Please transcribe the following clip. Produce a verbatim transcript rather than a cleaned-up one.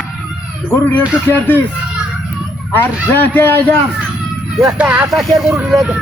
গরু একটু care this. আর যেতে আইলাম একটা আটা কেয়ার গরু।